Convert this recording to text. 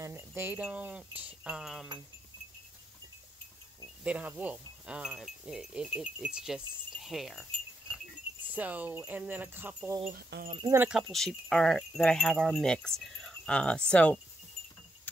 They don't have wool. It's just hair. So, and then a couple sheep that I have are mixed. So.